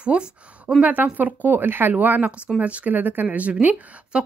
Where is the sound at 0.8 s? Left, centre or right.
Right.